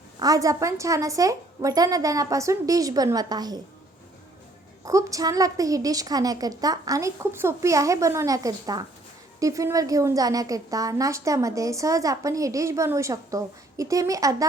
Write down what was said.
आज आपण छान असे वाटाणा दाण्यापासून डिश बनवत आहे. खूप छान लागते ही डिश खाण्याकरिता आणि खूप सोपी आहे बनवण्याकरिता. टिफिनवर घेऊन जाण्याकरिता, नाश्त्यामध्ये सहज आपण ही डिश बनवू शकतो. इथे मी अर्धा